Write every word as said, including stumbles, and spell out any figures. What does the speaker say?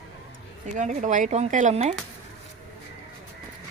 ఇదిగోండి, ఇక్కడ వైట్ వంకాయలు ఉన్నాయి.